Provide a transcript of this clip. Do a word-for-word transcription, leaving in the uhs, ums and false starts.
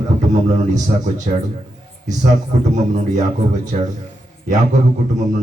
కుటుంబంలో నుండి ఇస్సాకు వచ్చాడు. ఇస్సాకు కుటుంబం నుండి యాకోబు వచ్చాడు. యాకోబు కుటుంబం నుండి.